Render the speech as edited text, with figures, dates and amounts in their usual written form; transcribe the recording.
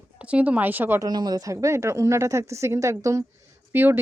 এটা কিন্তু মাইশা কটনের মধ্যে থাকবে। এটার উন্নাটা থাকতেছে কিন্তু একদম পিওর।